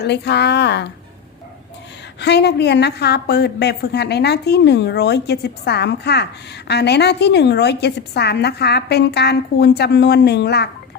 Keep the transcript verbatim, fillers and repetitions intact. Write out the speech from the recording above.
เลยค่ะ ให้นักเรียนนะคะเปิดแบบฝึกหัดในหน้าที่ หนึ่งร้อยเจ็ดสิบสาม ค่ะในหน้าที่ หนึ่งร้อยเจ็ดสิบสาม นะคะ เป็นการคูณจำนวนหนึ่งหลัก